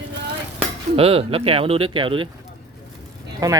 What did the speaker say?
เออ แล้วแกะมาดูดิแกะดูดิ ข้างใน